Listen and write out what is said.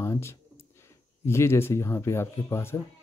ये जैसे यहाँ पे आपके पास।